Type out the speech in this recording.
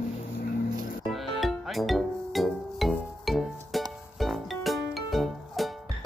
Hike.